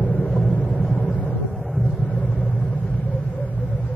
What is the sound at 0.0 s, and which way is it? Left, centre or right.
Vehicle, centre.